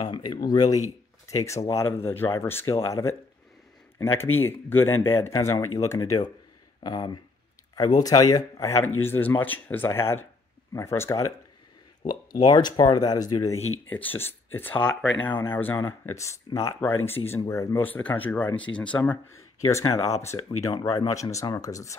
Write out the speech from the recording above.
It really takes a lot of the driver skill out of it. And that could be good and bad, depends on what you're looking to do. I will tell you, I haven't used it as much as I had when I first got it. Large part of that is due to the heat. It's hot right now in Arizona. It's not riding season where most of the country riding season summer. Here it's kind of the opposite. We don't ride much in the summer because it's